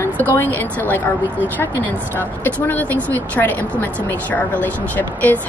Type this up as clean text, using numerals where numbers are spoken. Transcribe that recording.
But going into like our weekly check-in and stuff, it's one of the things we try to implement to make sure our relationship is